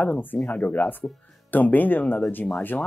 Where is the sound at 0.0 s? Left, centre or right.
Left.